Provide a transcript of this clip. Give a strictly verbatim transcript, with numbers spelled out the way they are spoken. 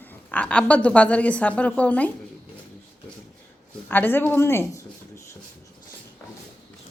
আ- আব্বা তো বাজারে গেছে, আব্বারও কও নাই। আড়ে যাবো কমনে?